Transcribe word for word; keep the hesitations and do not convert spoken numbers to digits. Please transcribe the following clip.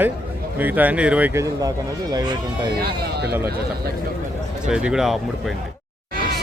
మిగతా అన్ని ఇరవై కేజీల దాకా అనేది లైవ్ వెయిట్ ఉంటాయి పిల్లలు వచ్చేటప్పటికి. సో ఇది కూడా అమ్ముడుపోయింది.